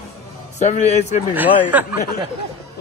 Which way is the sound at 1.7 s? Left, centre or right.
Centre.